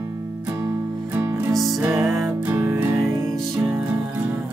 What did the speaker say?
The separation.